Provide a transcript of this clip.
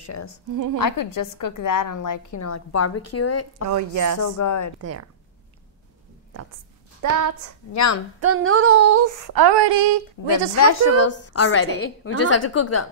Delicious. I could just cook that and barbecue it. Oh, yes. So good. There. That's that. Yum. The noodles are ready. We just have to already. We just have to cook them.